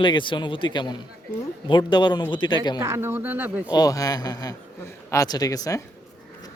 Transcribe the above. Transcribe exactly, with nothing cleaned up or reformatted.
লেগেছে, অনুভূতি কেমন? ভোট দেওয়ার অনুভূতিটা কেমন? ও হ্যাঁ হ্যাঁ হ্যাঁ, আচ্ছা ঠিক আছে, হ্যাঁ।